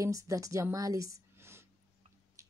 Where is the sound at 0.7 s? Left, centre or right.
Right.